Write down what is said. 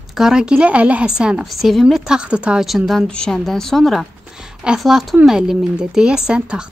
Qaragilə Əli Həsənov sevimli taxtı tacından düşəndən sonra Əflatun müəllimin də deyəsən taxtı.